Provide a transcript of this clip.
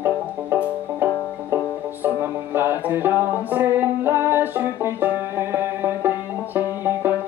བསོད་ནམས་ལ་ཚེ་རང་སེམས་ལ་ཞུས་པའི་མཆོད་རྟེན་ཅིག་ག།